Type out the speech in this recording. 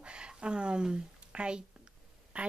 I